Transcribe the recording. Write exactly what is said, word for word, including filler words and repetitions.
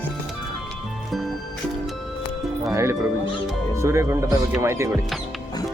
ಹಾಂ, ಹೇಳಿ ಪ್ರಭುಜಿ, ಸೂರ್ಯಕುಂಡದ ಬಗ್ಗೆ ಮಾಹಿತಿ ಕೊಡಿ.